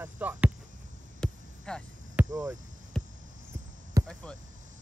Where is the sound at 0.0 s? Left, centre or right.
Centre.